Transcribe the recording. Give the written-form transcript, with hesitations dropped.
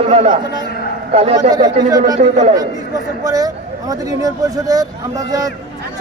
কালিয়াচক চিনিগুলো উচ্চ বিদ্যালয়। 20 বছর পরে আমাদের ইউনিয়ন পরিষদের আমরা যে।